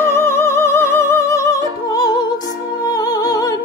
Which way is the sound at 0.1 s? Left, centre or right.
Centre.